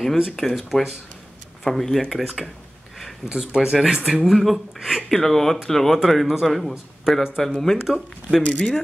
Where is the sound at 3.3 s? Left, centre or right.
Centre.